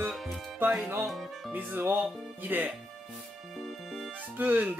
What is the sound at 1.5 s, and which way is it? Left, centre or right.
Speech, right.